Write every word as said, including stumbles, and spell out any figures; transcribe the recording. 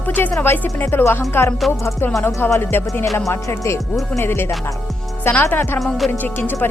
తప్పు చేసిన వైసీపీ నేతలు అహంకారంతో భక్తుల మనోభావాలు దెబ్బతినేలా మాట్లాడితే ఊరుకునేది లేదన్నారు. సనాతన ధర్మం గురించి కించపరిచి.